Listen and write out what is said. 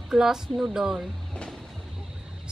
Glass noodle.